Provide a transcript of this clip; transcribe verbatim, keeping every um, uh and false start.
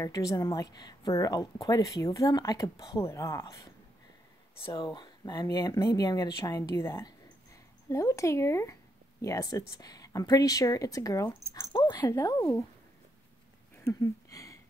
Characters, and I'm like, for a, quite a few of them, I could pull it off. So maybe, maybe I'm gonna try and do that. Hello, Tigger. Yes, it's, I'm pretty sure it's a girl. Oh, hello.